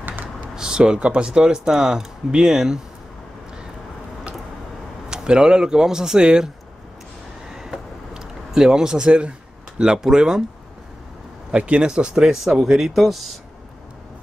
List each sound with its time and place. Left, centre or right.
0.0 s typing: right
0.6 s speech: centre
5.1 s speech: centre
7.4 s a sound: centre
9.8 s speech: centre
11.5 s speech: right; by 13.3 s centre